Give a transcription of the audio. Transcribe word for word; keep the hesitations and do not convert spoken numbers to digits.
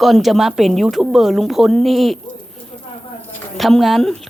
ก่อนจะมาเป็นยูทูบเบอร์ลุงพลนี่ ทำงาน